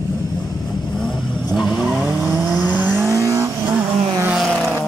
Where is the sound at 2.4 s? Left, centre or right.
Right.